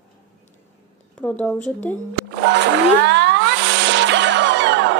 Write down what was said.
Продовжити. І.